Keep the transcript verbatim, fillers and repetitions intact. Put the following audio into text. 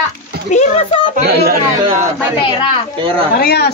Pera sabi. May pera. Pera. Parehas.